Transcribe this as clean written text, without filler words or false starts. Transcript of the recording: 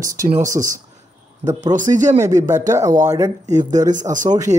Stenosis. The procedure may be better avoided if there is associated